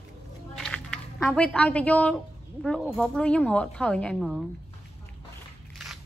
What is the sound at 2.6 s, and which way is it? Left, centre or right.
A woman's voice, centre.